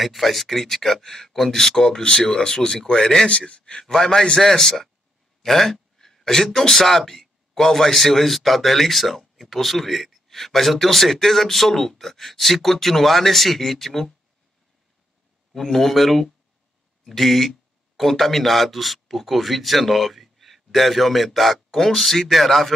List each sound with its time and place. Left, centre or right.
0.0 s speech: centre
3.3 s a man's voice: left
3.8 s speech: centre
5.4 s a sound: centre
6.7 s speech: centre
15.5 s speech: centre